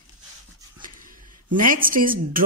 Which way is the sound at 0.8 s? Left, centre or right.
Right.